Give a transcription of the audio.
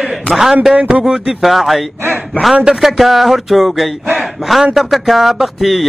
Maxaan been kugu difaacay? Maxaan dadka kaa hor joogay? Maxaan dabka kaa baktiyey?